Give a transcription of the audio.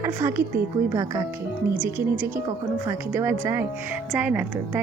আর ফাঁকি দেবই বা কাকে? নিজেকে নিজেকে কখনো ফাঁকি দেওয়া যায়? যায় না তো। তাই।